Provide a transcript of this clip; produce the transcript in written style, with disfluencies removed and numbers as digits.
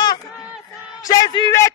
Jésus est